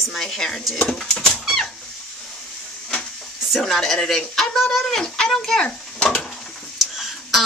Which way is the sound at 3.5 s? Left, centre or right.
Centre.